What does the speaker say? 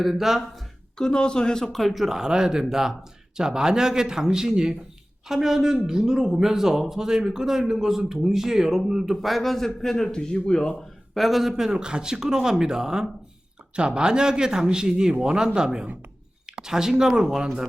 된다? 끊어서 해석할 줄 알아야 된다. 자, 만약에 당신이 화면은 눈으로 보면서 선생님이 끊어 읽는 것은 동시에 여러분들도 빨간색 펜을 드시고요. 빨간색 펜으로 같이 끊어갑니다. 자, 만약에 당신이 원한다면, 자신감을 원한다면.